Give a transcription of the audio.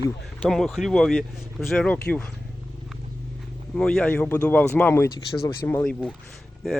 Тому хлівові вже років, ну, я його будував з мамою, тільки ще зовсім малий був.